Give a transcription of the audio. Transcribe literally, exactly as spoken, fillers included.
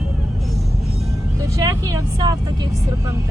То Чехія вся в таких серпантинах.